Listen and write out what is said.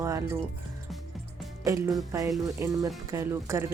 ఆవాలు, ఎల్లుల్లిపాయలు, ఎండుమిరపకాయలు,